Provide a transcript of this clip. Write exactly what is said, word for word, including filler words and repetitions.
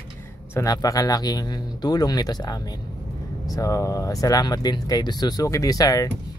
So napakalaking tulong nito sa amin. So salamat din kay Suzuki Dzire.